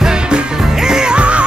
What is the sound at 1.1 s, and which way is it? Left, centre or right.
Music, right.